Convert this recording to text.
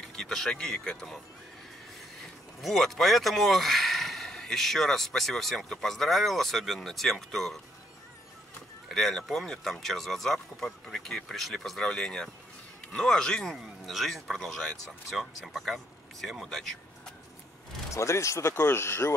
Какие-то шаги к этому. Вот, поэтому еще раз спасибо всем, кто поздравил, особенно тем, кто реально помнит, там через WhatsApp пришли поздравления. Ну, а жизнь продолжается. Все, всем пока, всем удачи. Смотрите, что такое живо.